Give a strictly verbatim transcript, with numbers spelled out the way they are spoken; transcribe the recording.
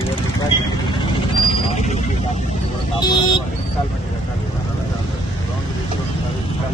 వేల రూపాయలు ఆర్టీసీ కార్మికులు కూడా కాపాడాలి. వాళ్ళు ఇన్స్టాల్మెంట్ కట్టాలి కదా, లోన్లు తీసుకొని ఉంటారు.